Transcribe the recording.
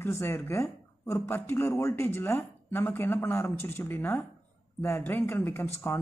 Increase ஆகிருக்கு. ஒரு particular வோல்டேஜில் நமக்கு என்ன பண்ண ஆரம்பிச்சிருச்சு அப்படின்னா, the drain current becomes.